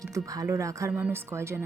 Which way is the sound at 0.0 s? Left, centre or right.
Right.